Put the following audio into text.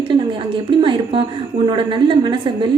நாங்கள் அங்கே எப்படிம்மா இருப்போம்? உன்னோட நல்ல மனசை.